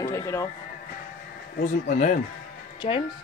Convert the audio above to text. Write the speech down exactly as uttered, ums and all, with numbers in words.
Take it off. Wasn't my name. James?